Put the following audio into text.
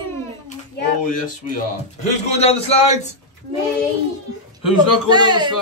Yep. Oh yes we are. Who's going down the slides? Me. Who's not going down the slides?